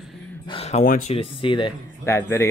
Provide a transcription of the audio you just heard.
I want you to see that video.